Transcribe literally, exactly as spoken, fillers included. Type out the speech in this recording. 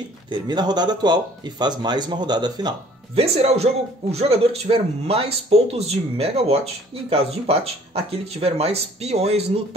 Termina a rodada atual e faz mais uma rodada final. Vencerá o jogo o jogador que tiver mais pontos de megawatt e, em caso de empate, aquele que tiver mais peões no